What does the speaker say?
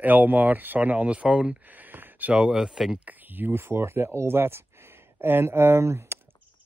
Elmar, Sanne on the phone. So thank you for all that. And